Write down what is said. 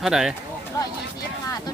ท่าไหร่ 120ค่ะตัว